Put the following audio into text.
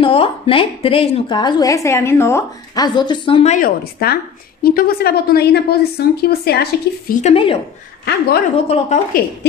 Menor, né? 3 no caso, essa é a menor, as outras são maiores, tá? Então, você vai botando aí na posição que você acha que fica melhor. Agora, eu vou colocar o quê?